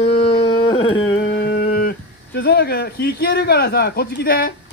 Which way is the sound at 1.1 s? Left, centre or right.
Left.